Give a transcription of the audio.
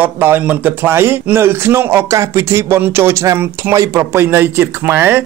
ដោយមិនគិតថ្លៃនៅក្នុងឱកាសពិធីបុណ្យចូលឆ្នាំថ្មីប្រពៃណីជាតិខ្មែរ។